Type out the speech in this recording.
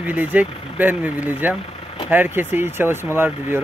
Bilecek, ben mi bileceğim? Herkese iyi çalışmalar diliyorum.